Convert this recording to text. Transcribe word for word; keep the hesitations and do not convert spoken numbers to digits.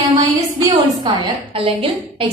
A minus B whole square അല്ലെങ്കിൽ.